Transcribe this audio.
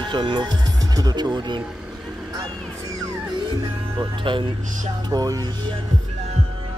Peace and love to the children. Got tents, toys.